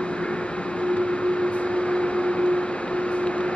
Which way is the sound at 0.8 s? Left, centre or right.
Left.